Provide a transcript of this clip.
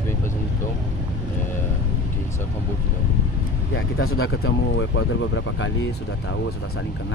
Vem fazendo em campo, que a gente sai com uma boa vitória. Ya, kita sudah ketemu Ekuador beberapa kali, sudah tahu, sudah saling kenal.